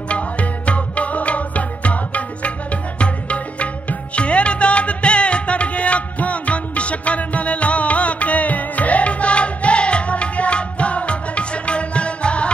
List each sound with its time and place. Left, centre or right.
0.1 s music: left